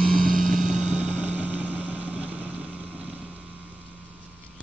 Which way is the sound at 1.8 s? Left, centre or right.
Right.